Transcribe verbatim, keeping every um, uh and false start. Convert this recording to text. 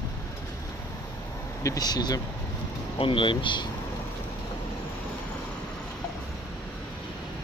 Bir diş yiyeceğim. on liraymış.